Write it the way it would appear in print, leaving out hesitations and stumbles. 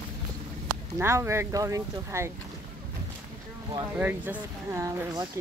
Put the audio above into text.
Now we're going to hike. We're walking.